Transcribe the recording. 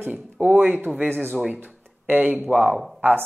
Aqui, 8 vezes 8 é igual a